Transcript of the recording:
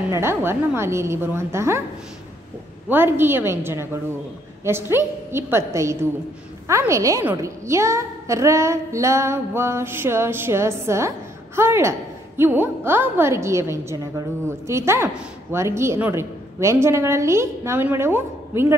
ಕನ್ನಡ ವರ್ಣಮಾಲೆಯಲ್ಲಿ ಬರುವಂತಹ ವರ್ಗೀಯ ವ್ಯಂಜನಗಳು ಎಷ್ಟ್ರಿ? 25. ಆಮೇಲೆ ನೋಡ್ರಿ, ಯ, ರ, ಲ, ವ, ಶ, ಶ, ಸ, ಹ, ಳ ಇವು ಅವರ್ಗೀಯ ವ್ಯಂಜನಗಳು. ತಿಳಿತಾ? ವರ್ಗೀಯ ನೋಡ್ರಿ, ವ್ಯಂಜನಗಳಲ್ಲಿ ನಾವೇನು ಮಾಡೇವು? ವಿಂಗಡ.